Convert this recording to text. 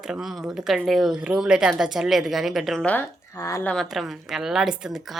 ఎందుకంటే రూమ్లో అయితే అంత చల్లలేదు కానీ బెడ్రూమ్లో హాల్లో మాత్రం అల్లాడిస్తుంది.